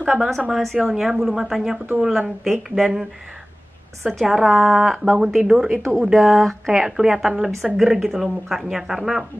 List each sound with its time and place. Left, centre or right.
0.0 s a woman's voice: centre
0.5 s a woman's voice: centre
4.1 s a woman's voice: centre
5.8 s speech: centre
6.0 s a woman's voice: centre
7.0 s speech: centre